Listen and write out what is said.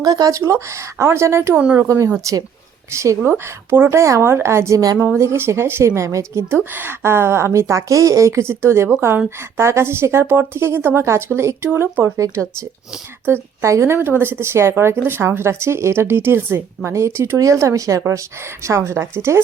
কাজগুলো আমার যেন একটু অন্যরকমই হচ্ছে। সেগুলো পুরোটাই আমার যে ম্যাম আমাদেরকে শেখায় সেই ম্যামের কিন্তু আমি তাকেই এই কৃতিত্ব দেবো, কারণ তার কাছে শেখার পর থেকে কিন্তু আমার কাজগুলো একটু হলেও পারফেক্ট হচ্ছে। তো তাই জন্য আমি তোমাদের সাথে শেয়ার করার কিন্তু সাহস রাখছি, এটা ডিটেলসে, মানে এই টিউটোরিয়ালটা আমি শেয়ার করার সাহস রাখছি, ঠিক আছে।